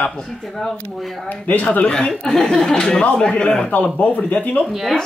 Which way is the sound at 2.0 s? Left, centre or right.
Centre.